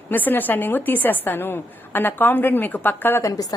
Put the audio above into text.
Misunderstanding తీసేస్తాను అన్న confident మీకు పక్కాగా కనిపిస్తాను.